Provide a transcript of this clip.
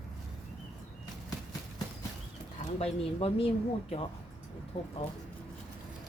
กระถางใบนี้บ่มีหูเจาะ ทบเอา